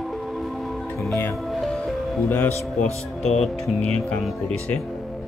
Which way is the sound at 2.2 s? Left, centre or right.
Left.